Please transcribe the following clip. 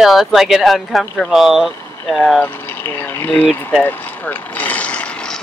It's like an uncomfortable mood that.